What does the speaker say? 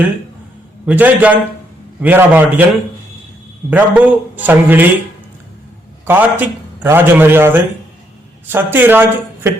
Vijayakanth Veerapandian, Prabhu Sangili, Karthik ராஜமரியாதை, Sathyaraj.